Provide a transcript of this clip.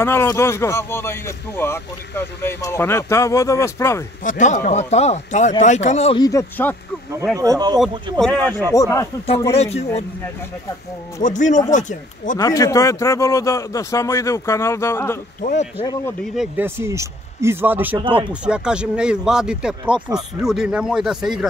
Kanal odozgo. Ta voda ide tu, ako oni kažu ne imalo. Pa ne, ta voda vas pravi. Pa taj kanal ide čak tako reći, od vino voće. Znači, to je trebalo da samo ide u kanal da... To je trebalo da ide gde si išlo. Izvadiše propust. Ja kažem, ne izvadite propust, ljudi, nemoj da se igra.